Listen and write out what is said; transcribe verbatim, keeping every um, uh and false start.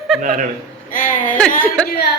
ഇന്നാരാണ്?